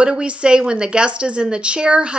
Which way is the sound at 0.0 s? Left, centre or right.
Right.